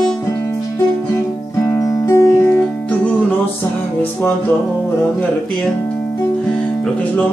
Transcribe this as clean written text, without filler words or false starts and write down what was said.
Tú no sabes cuánto ahora me arrepiento. Creo que es lo